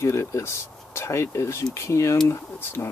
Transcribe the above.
Get it as tight as you can. It's not